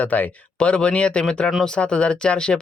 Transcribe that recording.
जात आहे. परभणी येथे मित्रांनो 7400.